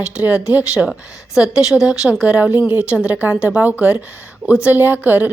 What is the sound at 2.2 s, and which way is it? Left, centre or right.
Speech, right.